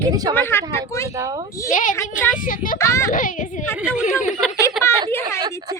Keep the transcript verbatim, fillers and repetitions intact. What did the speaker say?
তোমার হাতটা কই? দাও। মেহেদি মিনির সাথে পাগল হয়ে গেছে। হাতটা উঠাও, এই পা দিয়ে হাই দিচ্ছি।